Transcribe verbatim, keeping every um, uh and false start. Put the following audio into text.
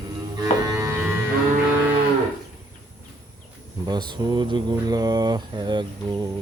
বাছুরগুলা এক।